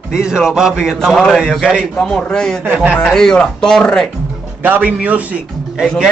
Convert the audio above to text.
Díselo, papi, que estamos ready, ¿ok? Estamos reyes de Comerío, Las Torres. Gaby Music. El